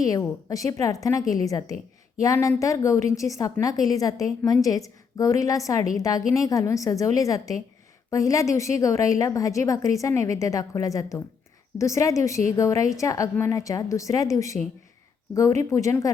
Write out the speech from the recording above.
येवो अशी प्रार्थना केली जाते. यानंतर गौरींची स्थापना केली जाते, म्हणजेच गौरीला साडी, दागिने घालून सजवले जाते. पहिल्या दिवशी गौराईला भाजी भाकरीचा नैवेद्य दाखवला जातो. दुसऱ्या दिवशी गौराईच्या आगमनाच्या दुसऱ्या दिवशी गौरीपूजन.